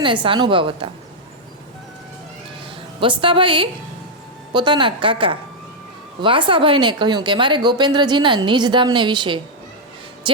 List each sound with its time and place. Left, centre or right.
0.0 s a woman's voice: right
2.6 s a woman's voice: right
10.3 s music: right